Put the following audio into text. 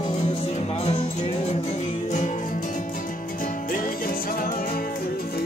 Sebastian Mio. The guitar.